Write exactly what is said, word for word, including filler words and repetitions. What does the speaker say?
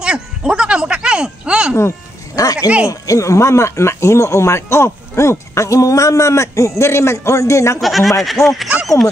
Buto ka, muta kay. Mm. Ah, imong, imong mama, ma, imo umarko. Mm, ang imong mama man, diri man order nako umarko. Ako mo.